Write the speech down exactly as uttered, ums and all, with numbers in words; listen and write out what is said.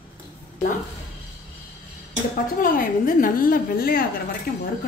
இந்த பச்சை மிளகாயை வந்து நல்லா வெள்ளையாகிற வரைக்கும் வறுக்கணும்.